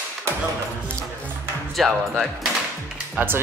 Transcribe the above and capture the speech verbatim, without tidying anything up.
A dobra, to już nie. Działa, tak? A co?